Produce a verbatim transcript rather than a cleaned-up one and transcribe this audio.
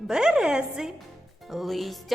Берези. Листя.